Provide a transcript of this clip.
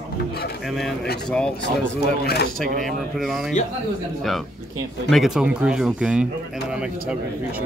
And then Exalt, so does that mean I just take an amber and put it on him? Yep. Yeah. Make a token creature, okay. And then I make a token creature.